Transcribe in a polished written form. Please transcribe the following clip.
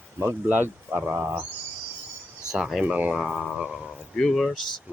Mag-vlog para sa aking mga viewers.